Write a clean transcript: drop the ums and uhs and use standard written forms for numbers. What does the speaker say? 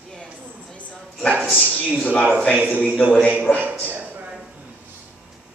Like to excuse a lot of things that we know it ain't right.